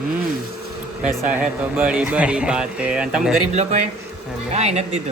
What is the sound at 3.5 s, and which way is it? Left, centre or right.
Speech, right.